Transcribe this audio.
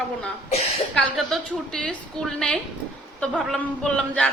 না, কালকে তো ছুটি, স্কুল নেই, তো ভাবলাম বললাম যে।